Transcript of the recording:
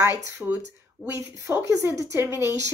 Right foot with focus and determination.